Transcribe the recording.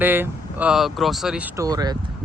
Grocery store आहेत.